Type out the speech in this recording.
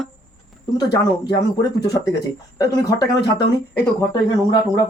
তুমি তো জানো যে আমি উপরে পুজো সারতে গেছি, তাহলে তুমি ঘরটা কেন ঝাড় দাওনি? এই তো ঘরটা এখানে নোংরা টোংরা।